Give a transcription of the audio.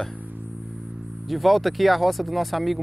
De volta aqui à roça do nosso amigo